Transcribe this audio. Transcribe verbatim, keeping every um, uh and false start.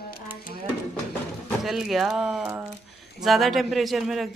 हाँ यार जल गया। ज़्यादा टेम्परेचर में रख।